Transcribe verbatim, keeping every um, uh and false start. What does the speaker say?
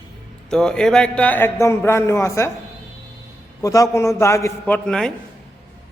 তো এই বাইকটা একদম ব্র্যান্ড নিউ আছে, কোথাও কোনো দাগ স্পট নাই।